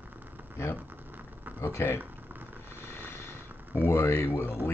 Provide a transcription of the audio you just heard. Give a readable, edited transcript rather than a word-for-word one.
Yep. Okay. We will